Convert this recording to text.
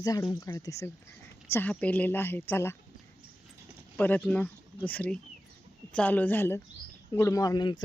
झाडून काढते सगळं. चहा पेलेला आहे. चला, परत न दुसरी चालू झालं गुड मॉर्निंगचं.